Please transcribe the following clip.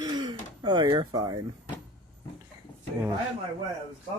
Oh, you're fine. See, if I had my way, I was.